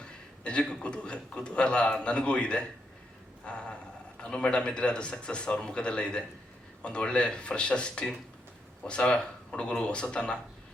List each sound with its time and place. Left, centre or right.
0.0 s a man's voice: centre